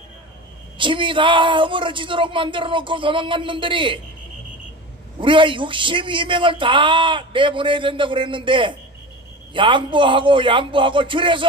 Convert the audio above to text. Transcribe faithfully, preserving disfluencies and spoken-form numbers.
집이 다 허물어지도록 만들어 놓고 도망간 놈들이 우리가 육십이 명을 다 내보내야 된다고 그랬는데 양보하고 양보하고 줄여서.